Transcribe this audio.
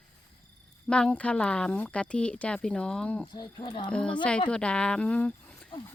บังข้าวหลามกะทิจ้าพี่น้อง ใส่ถั่วดำ เออใส่ถั่วดำ